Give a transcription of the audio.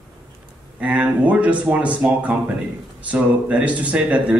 And we're just one small company. So that is to say that there